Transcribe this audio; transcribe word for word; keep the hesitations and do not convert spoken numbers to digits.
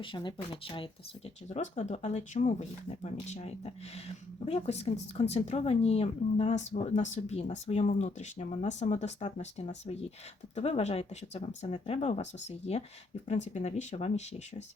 Що не помічаєте, судячи з розкладу, але чому ви їх не помічаєте? Ви якось сконцентровані на, на собі, на своєму внутрішньому, на самодостатності на своїй. Тобто ви вважаєте, що це вам все не треба, у вас усе є, і, в принципі, навіщо вам іще щось?